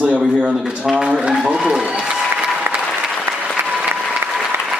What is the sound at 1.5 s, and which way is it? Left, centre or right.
Speech, centre.